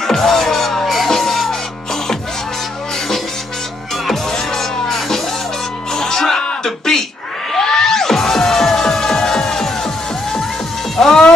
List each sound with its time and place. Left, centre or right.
0.0 s music: centre
4.1 s music: centre
6.6 s a sound: centre
7.5 s music: centre
11.0 s music: centre